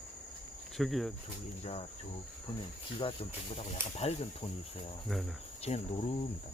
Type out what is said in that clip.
저기에 저기 이제 저 보면 귀가 좀 저보다가 약간 밝은 톤이 있어요. 네네. 쟤는 노름입니다.